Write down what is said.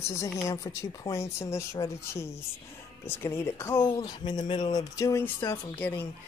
This is a ham for 2 points and the shredded cheese. I'm just going to eat it cold. I'm in the middle of doing stuff. I'm getting